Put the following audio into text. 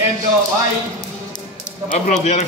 Vai. È pronto, era.